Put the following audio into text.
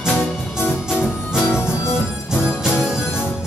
(no speech)